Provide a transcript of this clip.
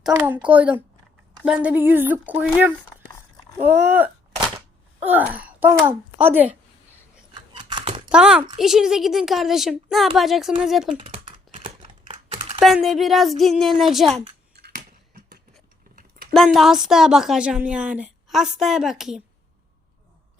Tamam, koydum. Ben de bir yüzlük koyayım. Oo. Ah, tamam hadi. Tamam, işinize gidin kardeşim. Ne yapacaksınız yapın. Ben de biraz dinleneceğim. Ben de hastaya bakacağım yani. Hastaya bakayım.